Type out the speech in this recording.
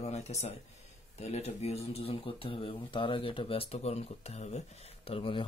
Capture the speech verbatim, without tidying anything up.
বানাইতে চাই তাহলে এটা বিয়োজন যোজন করতে হবে এবং তার আগে এটা ব্যস্তকরণ করতে হবে। তার মানে।